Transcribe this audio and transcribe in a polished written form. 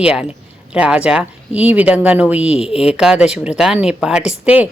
చేయాలి. రాజా, ఈ విధంగా నువ్వు ఈ ఏకాదశి వ్రతాన్ని పాటిస్తే.